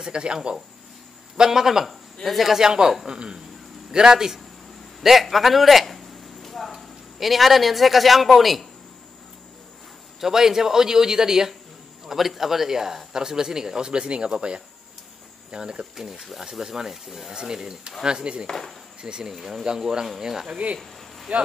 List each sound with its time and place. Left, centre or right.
0.0 s speech: right
1.3 s speech: centre
2.6 s speech: right
5.0 s a sound: centre
6.7 s speech: centre
10.2 s speech: centre
12.1 s speech: centre
13.9 s speech: right
16.6 s speech: centre
17.3 s speech: right
19.3 s speech: centre
19.6 s speech: right
21.3 s speech: right